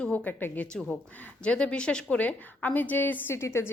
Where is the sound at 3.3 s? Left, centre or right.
Left.